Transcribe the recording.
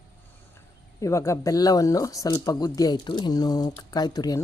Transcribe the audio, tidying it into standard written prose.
ಇವಾಗ ಬೆಲ್ಲವನ್ನು ಸ್ವಲ್ಪ ಗುದ್ದಿ ಆಯಿತು. ಇನ್ನು ಕಾಯಿ ತುರಿಯನ್ನು.